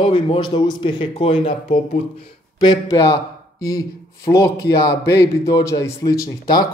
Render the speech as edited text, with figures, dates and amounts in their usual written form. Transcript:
Novi možda uspjehe coina poput Pepea i Flokija, Baby Dogea i sličnih. Tako.